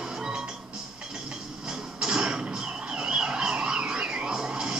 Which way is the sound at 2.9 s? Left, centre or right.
Right.